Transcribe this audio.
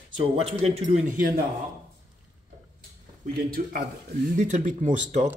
So what we're going to do in here now, we're going to add a little bit more stock.